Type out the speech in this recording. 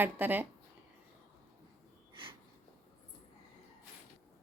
ಆಡ್ತಾರೆ.